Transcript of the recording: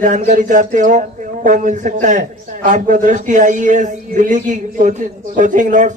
जानकारी चाहते हो वो मिल सकता है। आपको दृष्टि IAS Delhi की कोचिंग नोट्स।